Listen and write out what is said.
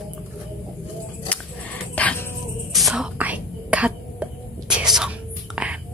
Dan so I got Jisung and.